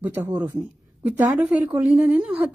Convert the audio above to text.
Buta huruf ne'e. Koitadu ferik-kolina ne'e, ne'e